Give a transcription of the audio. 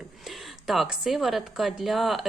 Так, сыворотка для